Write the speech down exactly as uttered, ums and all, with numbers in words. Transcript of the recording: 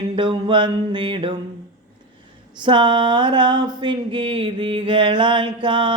വീണ്ടും വന്നിടും. സാറാഫിൻ ഗീതികളാൽ.